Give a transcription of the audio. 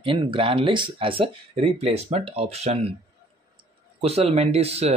In grand leagues as a replacement option. Kusal Mendis.